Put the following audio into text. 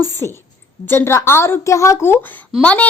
ಸಮಸ್ಯೆ. ಜನರ ಆರೋಗ್ಯ ಹಾಗೂ ಮನೆ.